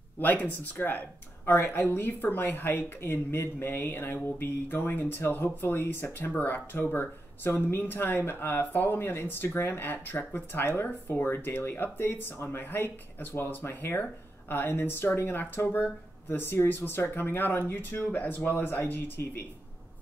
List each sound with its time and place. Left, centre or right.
0.2 s speech: left